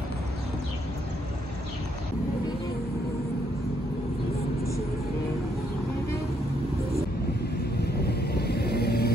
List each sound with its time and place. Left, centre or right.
7.8 s vehicle: left